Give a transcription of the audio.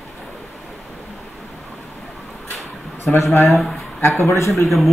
समझ में आया? Accommodation will.